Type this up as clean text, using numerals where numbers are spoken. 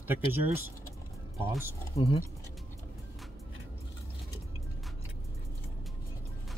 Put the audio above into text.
Thick as yours. Pause. Mm-hmm.